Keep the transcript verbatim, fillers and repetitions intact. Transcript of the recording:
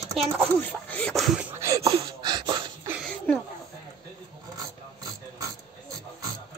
Nie no, kurwa, kurwa, kurwa, kurwa. No.